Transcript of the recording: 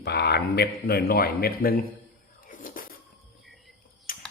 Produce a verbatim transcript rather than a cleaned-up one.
ปลาเม็ดน้อยๆเม็ดหนึง